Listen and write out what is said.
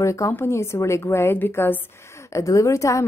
Company is really great because delivery time.